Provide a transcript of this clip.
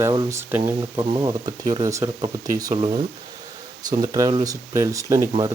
Travel visit எங்கெங்கே போகிறனோ அதை பற்றி ஒரு சிறப்பை பற்றி சொல்லுவேன். ஸோ இந்த ட்ராவல் விசிட் ப்ளேலிஸ்ட்டில் இன்றைக்கி.